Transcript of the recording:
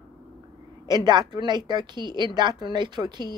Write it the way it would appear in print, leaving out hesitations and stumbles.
Indoctrinate their kid, indoctrinate your kids.